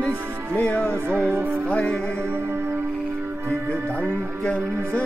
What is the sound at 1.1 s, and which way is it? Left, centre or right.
Music, right.